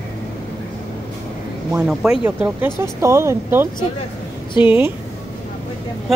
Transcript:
Bueno, pues yo creo que eso es todo entonces. Sí.